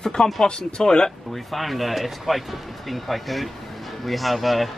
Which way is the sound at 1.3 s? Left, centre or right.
Centre.